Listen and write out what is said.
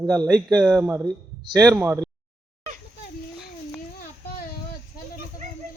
ಹಂಗೆ ಲೈಕ್ ಮಾಡಿರಿ, ಶೇರ್ ಮಾಡಿರಿ. ನೀನು ಅಪ್ಪ.